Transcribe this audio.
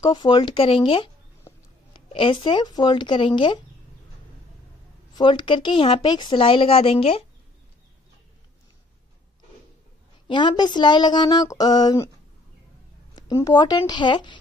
को फोल्ड करेंगे, ऐसे फोल्ड करेंगे। फोल्ड करके यहाँ पे एक सिलाई लगा देंगे। यहाँ पे सिलाई लगाना इम्पोर्टेंट है।